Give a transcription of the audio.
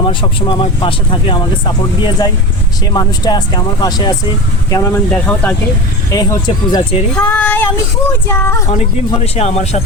আমার সবসময় আমার পাশে থাকে, আমাকে সাপোর্ট দিয়ে যায়, সে মানুষটা আজকে আমার পাশে আছে। ক্যামেরাম্যান দেখাও তাকে। এই হচ্ছে পূজা চেরি। হাই, আমি পূজা। অনেকদিন ধরে সে আমার সাথে।